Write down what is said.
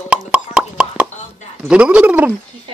In the parking lot of that.